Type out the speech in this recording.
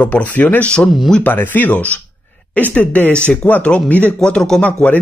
Proporciones son muy parecidos. Este DS4 mide 4,40